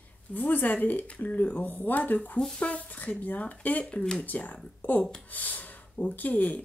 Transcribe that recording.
Vous avez le roi de coupe, très bien, et le diable. Oh, ok.